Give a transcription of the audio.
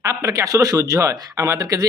আপনার কি আসলে সহ্য হয় আমাদেরকে যে?